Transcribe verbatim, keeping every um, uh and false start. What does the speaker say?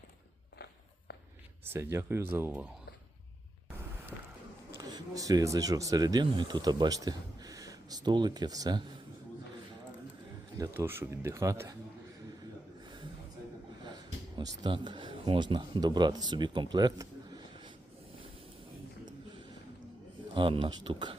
Все, дякую за увагу. Все, я зайшов всередину і тут, бачите, столики, все для того, щоб віддихати. Ось так можна добрати собі комплект. Гарна штука.